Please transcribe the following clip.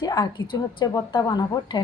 আর কিছু হচ্ছে ভর্তা বানাবো।